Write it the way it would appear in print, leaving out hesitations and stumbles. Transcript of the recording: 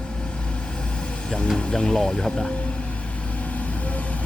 ยังหล่ออยู่ครับนะ